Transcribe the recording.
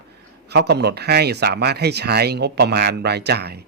เขากำหนดให้สามารถให้ใช้งบประมาณรายจ่าย